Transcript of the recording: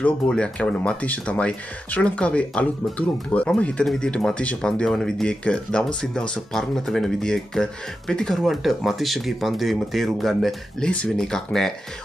Slow බෝලයක් යවන මතීෂ තමයි ශ්‍රී ලංකාවේ අලුත්ම තුරුම්පුව. මම හිතන විදිහට මතීෂ පන්දු යවන විදිය එක්ක දවසින් දවස පරිණත වෙන විදිය එක්ක ප්‍රතිකරුවන්ට මතීෂගේ පන්දු යැවීම තේරුම් ගන්න ලේසි වෙන එකක් නෑ.